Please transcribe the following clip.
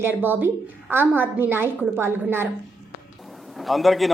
బాబీ, ఆమ్ ఆద్మీ నాయకులు పాల్గొన్నారు. అందరికీ.